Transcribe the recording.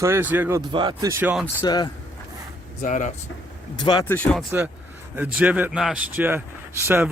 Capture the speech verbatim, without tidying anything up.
To jest jego dwa tysiące, zaraz, dwa tysiące dziewiętnaście Chevrolet.